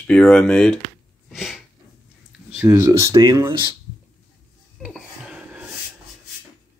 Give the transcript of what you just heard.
Spear I made. This is a stainless.